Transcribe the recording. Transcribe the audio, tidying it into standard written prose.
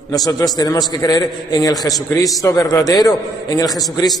Nosotros tenemos que creer en el Jesucristo verdadero, en el Jesucristo.